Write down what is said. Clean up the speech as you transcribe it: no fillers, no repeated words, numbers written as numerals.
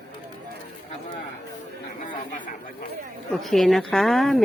โอเคนะคะ